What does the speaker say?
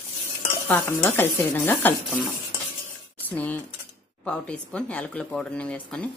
పాకంలో కలిసే విధంగా కలుపుకుందాం. పావు టీ స్పూన్ యాలకుల పౌడర్ని వేసుకొని.